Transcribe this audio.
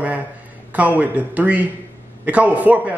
Man. Come with the three, it come with four pairs.